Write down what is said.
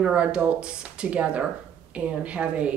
Our adults together and have a